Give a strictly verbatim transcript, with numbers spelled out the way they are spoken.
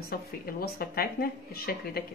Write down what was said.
نصفي الوصفة بتاعتنا بالشكل ده كده.